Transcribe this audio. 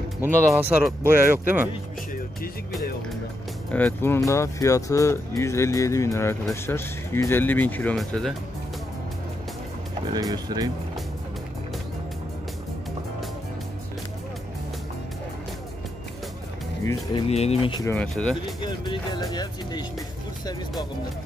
Bunda da hasar boya yok değil mi? Hiçbir şey yok. Çizik bile yok bunda. Evet, bunun da fiyatı 157 bin lira arkadaşlar. 150 bin kilometrede. Şöyle göstereyim. 157 bin kilometrede. Brigerleri hepsi değişmiş. Full servis bakımlı.